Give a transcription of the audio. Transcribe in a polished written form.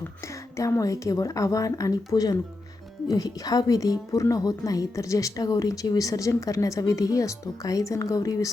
त्यामुळे केवळ आवाहन आणि पूजन हा विधी पूर्ण होत नाही, तर ज्येष्ठा गौरींचे विसर्जन करण्याचा विधीही असतो. काही जण गौरी.